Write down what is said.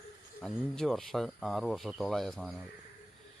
5 വർഷം 6 വർഷത്തോളമായ സാധനം അത്.